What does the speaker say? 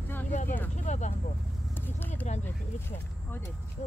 이 봐봐, 캐봐봐 한번. 이 속에 들어앉아 있어 이렇게. 어디?